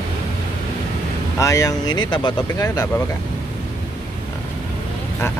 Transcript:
Yang ini tambah topping kan enggak apa-apa, Kak?